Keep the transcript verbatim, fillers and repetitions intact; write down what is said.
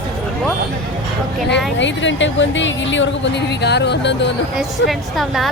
ಓಕೆನಾ? ಐದು ಗಂಟೆಗೆ ಬಂದು ಈಗ ಇಲ್ಲಿವರೆಗೂ ಬಂದಿದ್ವಿ. ಈಗ ಆರು ಹನ್ನೊಂದು ಒಂದು. ಎಸ್ ಫ್ರೆಂಡ್ಸ್, ನಾವು.